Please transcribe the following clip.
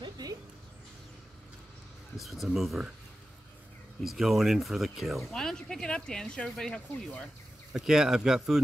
Could be. This one's a mover. He's going in for the kill. Why don't you pick it up, Dan, and show everybody how cool you are? I can't. I've got food.